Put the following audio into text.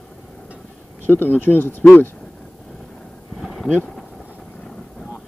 Все там, ничего не зацепилось? Нет?